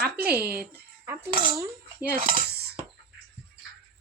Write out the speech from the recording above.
आपले. आपले. येस.